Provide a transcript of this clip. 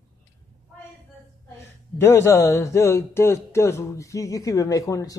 Why is this place? You can even make one.